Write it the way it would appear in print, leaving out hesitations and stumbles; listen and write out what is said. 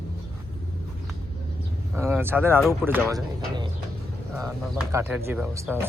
ছাদের আরও উপরে যাওয়া যায়। এখানে নর্মাল কাঠের যে ব্যবস্থা আছে।